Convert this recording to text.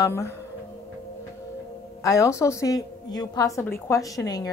I also see you possibly questioning your